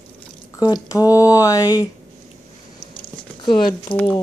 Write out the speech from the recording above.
Good boy. Good boy.